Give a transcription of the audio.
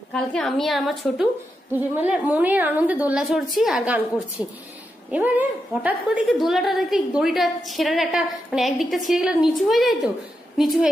কালকে আমি আর আমার ছোটু দুজন মিলে মনের আনন্দে দোলনা চড়ছি আর গান করছি। এবারে হঠাৎ করে দেখি দোলনাটা দেখি দড়িটা ছেঁড়ার একটা, মানে একদিকটা ছিঁড়ে গেলে নিচু হয়ে যায়, তো নিচু হয়ে।